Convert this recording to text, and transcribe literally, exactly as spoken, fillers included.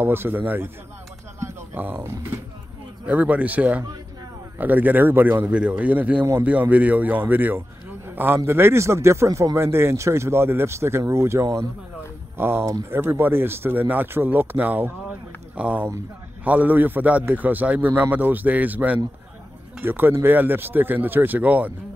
Hours of the night. Um, everybody's here. I gotta get everybody on the video. Even if you ain't want to be on video, you're on video. Um, the ladies look different from when they in church with all the lipstick and rouge on. Um, everybody is to the natural look now. Um, hallelujah for that, because I remember those days when you couldn't wear lipstick in the Church of God.